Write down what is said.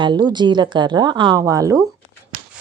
జీలకర్ర, ఆవాలు.